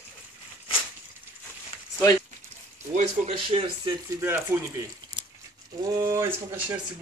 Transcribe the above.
Стой. Ой, сколько шерсти от тебя. Фу, не пей. Ой, сколько шерсти.